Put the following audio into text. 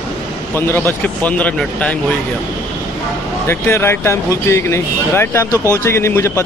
15:15 time हो ही गया। देखते हैं राइट टाइम खुलती है कि नहीं। राइट टाइम तो पहुंचेगी नहीं, मुझे पता।